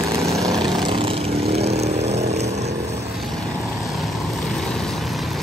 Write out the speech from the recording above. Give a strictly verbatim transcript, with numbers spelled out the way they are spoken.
(no speech)